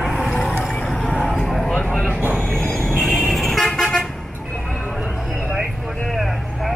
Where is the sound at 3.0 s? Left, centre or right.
Centre.